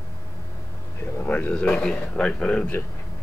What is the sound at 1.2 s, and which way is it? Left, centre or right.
A man's voice, left.